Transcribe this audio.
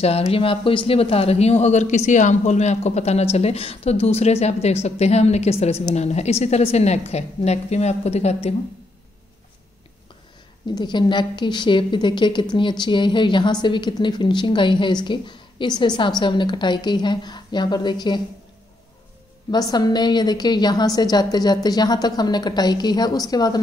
4। ये मैं आपको इसलिए बता रही हूँ, अगर किसी आर्म होल में आपको पता ना चले तो दूसरे से आप देख सकते हैं हमने किस तरह से बनाना है। इसी तरह से नेक है, नेक भी मैं आपको दिखाती हूँ। ये देखिए नेक की शेप भी देखिए कितनी अच्छी आई है, यहाँ से भी कितनी फिनिशिंग आई है इसकी। इस हिसाब से हमने कटाई की है। यहाँ पर देखिए बस हमने ये देखिए यहाँ से जाते जाते यहाँ तक हमने कटाई की है। उसके बाद।